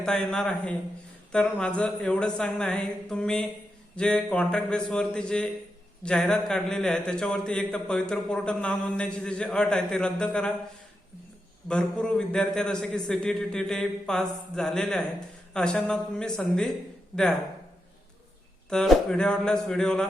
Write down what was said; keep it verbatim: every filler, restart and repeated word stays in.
येणार आहे. तर माझं एवढंच सांगणं आहे, तुम्ही जे कॉन्ट्रॅक्ट बेसवरती जे जाहिरात काढलेली आहे, त्याच्यावरती एक तर पवित्र पोर्टल नाव नोंदण्याची जे अट आहे ते रद्द करा. भरपूर विद्यार्थी आहेत असे की C T T T T pass झालेले आहेत, अशांना तुम्ही संधी द्या. तर व्हिडिओ आवडल्यास व्हिडिओला.